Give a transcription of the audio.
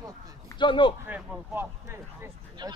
John, no. Fermo, qua, 3, 3.